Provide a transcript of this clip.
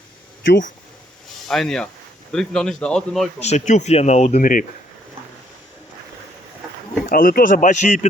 TÜV. Ein Jahr. Bringt noch nicht, der Auto neu kommt. Ще TÜV є на один рік. Але теж, бач, її.